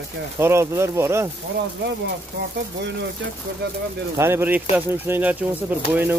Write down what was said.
Tarozilar bor, ha? Tarozilar bor. Tortib, bo'yini o'lchab ko'rsatib ham beraveradi. Qani bir ikkitasini ushlanglarchi bo'lsa, bir bo'yini.